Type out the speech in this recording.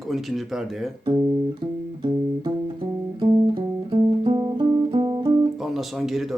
12. perdeye. Ondan sonra geri dön.